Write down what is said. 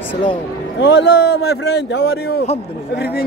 Hello. Hello, my friend. How are you? Alhamdulillah. Everything.